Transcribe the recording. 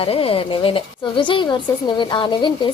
Nivin. So Vijay versus Nivin, Nivin.